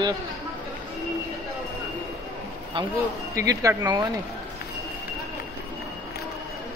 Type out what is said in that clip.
हमको टिकट काटना होगा नहीं।